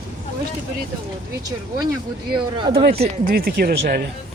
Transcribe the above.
Хочете, беріть о, дві червоні або дві А давайте дві такі рожеві.